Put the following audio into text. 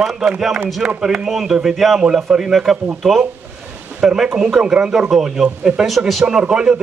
Quando andiamo in giro per il mondo e vediamo la farina Caputo, per me comunque è un grande orgoglio e penso che sia un orgoglio.